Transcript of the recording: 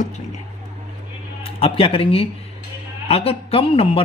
नहीं है। अब क्या करेंगे, अगर कम नंबर।